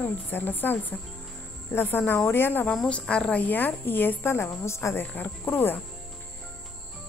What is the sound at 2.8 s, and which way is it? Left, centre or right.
Speech, left.